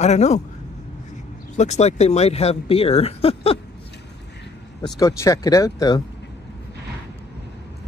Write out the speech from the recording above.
I don't know. Looks like they might have beer. Let's go check it out though.